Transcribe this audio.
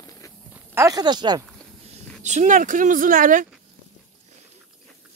Arkadaşlar şunlar kırmızıları.